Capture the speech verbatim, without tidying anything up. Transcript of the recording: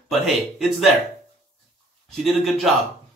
But hey, it's there. She did a good job.